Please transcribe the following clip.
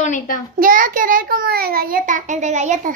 Bonita. Yo voy a querer como de galleta, el de galleta.